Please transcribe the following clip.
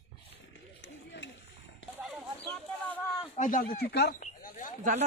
জালটা ঠিক কর। জালটা।